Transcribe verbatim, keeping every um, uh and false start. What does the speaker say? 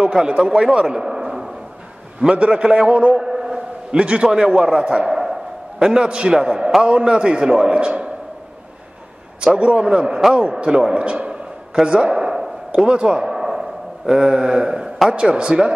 ካለ ጠንቋይ ነው አይደለም? መድረክ ላይ ሆኖ ልጅቷን ያዋራታል። እናትሽ ይላታል። አዎ እናቴ ትለዋለች። ጸጉሯ ምናምን አዎ ትለዋለች። ከዛ ቁመቷ አጭር ሲላት።